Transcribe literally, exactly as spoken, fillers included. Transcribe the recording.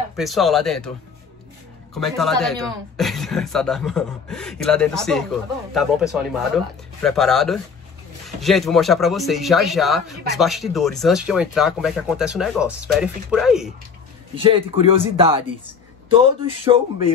Pessoal, lá dentro. Como é que tá lá dentro? Só da mão. E lá dentro do circo? Tá bom, tá bom. Tá bom, pessoal animado? Preparado? Gente, vou mostrar pra vocês já já os bastidores. Antes de eu entrar, como é que acontece o negócio. Esperem e fiquem por aí. Gente, curiosidades. Todo show meu.